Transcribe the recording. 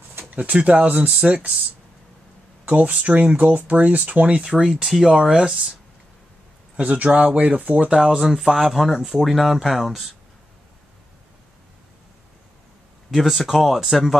The 2006 Gulfstream Gulfbreeze 23 TRS has a dry weight of 4,549 pounds. Give us a call at 75.